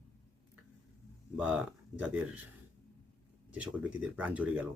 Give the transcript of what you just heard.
বা যাদের যে সকল ব্যক্তিদের প্রাণ ঝরে গেল।